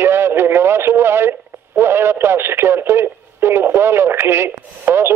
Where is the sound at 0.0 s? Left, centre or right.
Right.